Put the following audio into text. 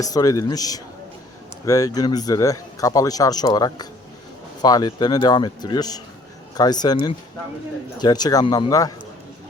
Restore edilmiş ve günümüzde de kapalı çarşı olarak faaliyetlerine devam ettiriyor. Kayseri'nin gerçek anlamda.